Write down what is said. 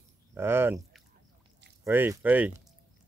Lên. Phi phi.